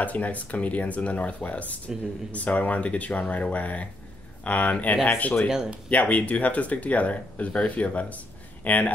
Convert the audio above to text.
Latinx comedians in the Northwest. So I wanted to get you on right away. And actually, yeah, we do have to stick together. There's very few of us. And